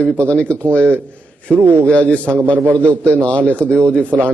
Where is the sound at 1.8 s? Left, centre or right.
Left.